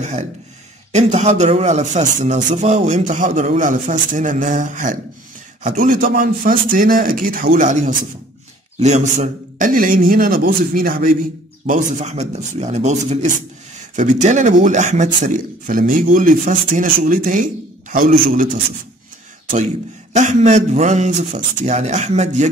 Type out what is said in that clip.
حال. إمتى هقدر أقول على fast انها صفة، وامتى هقدر أقول على fast هنا انها حال؟ هتقولي طبعا fast هنا أكيد هقول عليها صفة. ليه يا مستر؟ قال لي لأن هنا أنا بوصف مين يا حبايبي؟ بوصف أحمد نفسه، يعني بوصف الاسم، فبالتالي أنا بقول أحمد سريع، فلما يجي يقول لي fast هنا شغلتها إيه؟ هقول له شغلتها صفة. طيب أحمد runs fast، يعني أحمد.